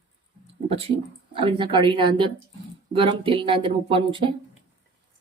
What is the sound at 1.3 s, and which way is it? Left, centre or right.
Speech, centre.